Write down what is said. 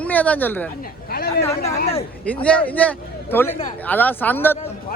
உண்மையா தான் சொல்றேன். இங்க தொழில் அதான் சந்தை.